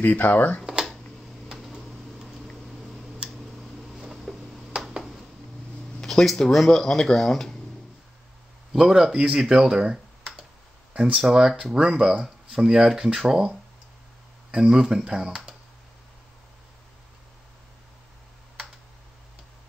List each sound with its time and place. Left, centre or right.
0.1 s speech: left
3.2 s tick: centre
4.0 s a sound: centre
5.9 s a sound: centre
6.5 s speech: centre
8.7 s speech: centre